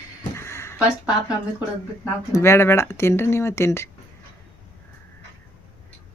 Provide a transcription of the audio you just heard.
First ಪಾಪ ನಮಗೆ ಕೊಡೋದು ಬಿಟ್ಟು ನಾವು. ಬೇಡ ಬೇಡ, ತಿನ್ರಿ, ನೀವು ತಿನ್ರಿ.